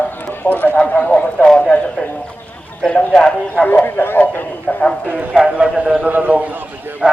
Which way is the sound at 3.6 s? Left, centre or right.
Left.